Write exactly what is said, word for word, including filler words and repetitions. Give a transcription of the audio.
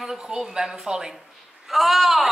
Iemand heb geholpen bij een bevalling. Oh!